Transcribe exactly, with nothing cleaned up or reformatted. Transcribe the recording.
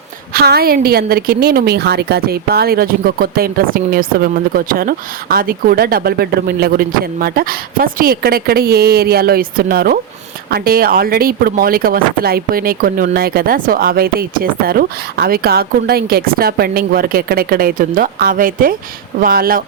Hi అండి అందరికీ, నేను మీ హారికా జైపాల్. ఈరోజు ఇంకో కొత్త ఇంట్రెస్టింగ్ న్యూస్తో మేము ముందుకు వచ్చాను. అది కూడా డబుల్ బెడ్రూమ్ ఇండ్ల గురించి అనమాట. ఫస్ట్ ఎక్కడెక్కడ ఏ ఏరియాలో ఇస్తున్నారు అంటే, ఆల్రెడీ ఇప్పుడు మౌలిక వసతులు అయిపోయినాయి కొన్ని ఉన్నాయి కదా, సో అవైతే ఇచ్చేస్తారు. అవి కాకుండా ఇంక extra pending work ఎక్కడెక్కడ అవుతుందో అవైతే వాళ్ళ.